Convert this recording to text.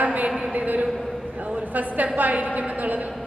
വേണ്ടിയിട്ട് ഇതൊരു ഫസ്റ്റ് സ്റ്റെപ്പായിരിക്കും എന്നുള്ളതിൽ.